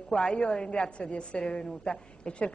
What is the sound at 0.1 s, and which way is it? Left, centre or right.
A woman's voice, left.